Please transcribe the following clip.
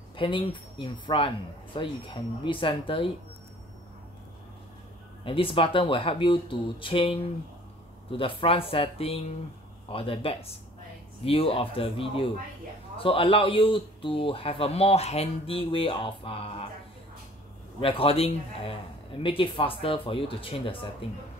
Panning in front, so you can recenter it. And this button will help you to change to the front setting or the back view of the video. So allow you to have a more handy way of recording and make it faster for you to change the setting.